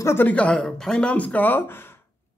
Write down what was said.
का तरीका है फाइनेंस का।